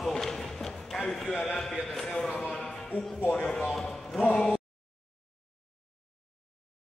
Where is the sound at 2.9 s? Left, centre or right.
Right.